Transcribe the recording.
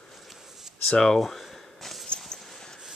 So